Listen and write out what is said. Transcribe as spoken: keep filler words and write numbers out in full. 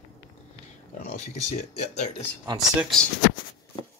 I don't know if you can see it. Yeah, there it is. On six.